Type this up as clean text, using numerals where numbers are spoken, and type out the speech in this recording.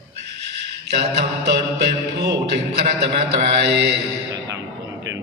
จะทำตนเป็นผู้ถึงพระรัตนตรัย จะทำตนเป็น